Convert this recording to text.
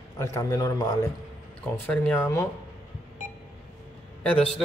Al cambio normale. Confermiamo. E adesso